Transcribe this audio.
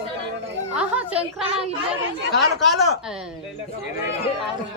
ಆಹಾ, ಶಂಕರಣ. ಕಾಲು ಕಾಲು.